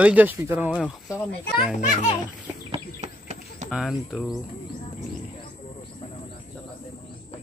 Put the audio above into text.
Dali Josh, picture mo kayo. Yan, yan, yan. 1, 2, 3.